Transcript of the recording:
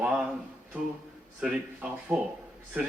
1, 2, 3, 4, 3.